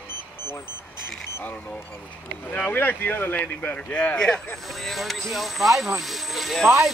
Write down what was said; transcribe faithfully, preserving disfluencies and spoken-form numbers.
One. I don't know how to. No, we like the other landing better. Yeah. Yeah. Thirteen, five hundred. Yeah. Five.